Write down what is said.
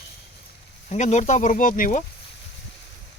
ಹಾಗೆ ನೋಡ್ತಾ ಬರ್ಬೋದು ನೀವು.